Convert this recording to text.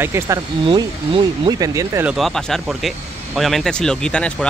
Hay que estar muy, muy, muy pendiente de lo que va a pasar porque obviamente si lo quitan es por